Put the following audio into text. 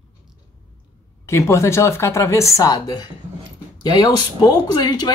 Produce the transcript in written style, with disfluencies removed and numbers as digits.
Que é importante ela ficar atravessada. E aí aos poucos a gente vai